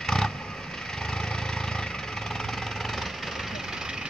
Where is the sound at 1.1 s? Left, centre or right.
Centre.